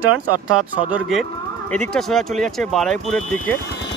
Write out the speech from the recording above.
অর্থাৎ সদর গেট, এদিকটা সোজা চলে যাচ্ছে বারুইপুরের দিকে।